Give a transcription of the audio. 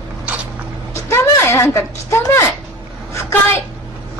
汚い、なんか汚い。不快。